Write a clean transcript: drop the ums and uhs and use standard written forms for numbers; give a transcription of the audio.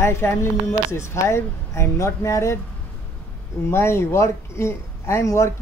My family members is 5. I am not married. My work, I am working.